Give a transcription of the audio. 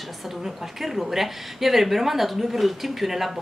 C'era stato qualche errore, vi avrebbero mandato due prodotti in più nella